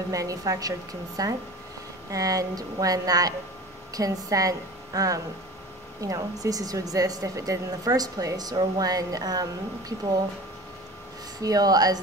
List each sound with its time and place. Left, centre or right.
0.1 s speech: right
11.4 s speech: right